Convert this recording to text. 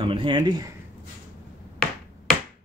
Come in handy.